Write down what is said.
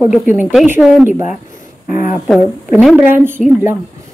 For documentation, di ba? For remembrance, yun lang.